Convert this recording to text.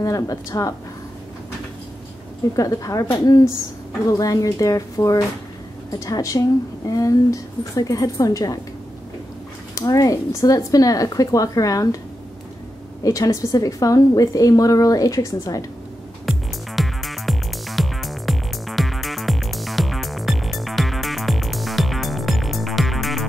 And then up at the top, we've got the power buttons, a little lanyard there for attaching, and looks like a headphone jack. Alright, so that's been a quick walk around a China-specific phone with a Motorola Atrix inside.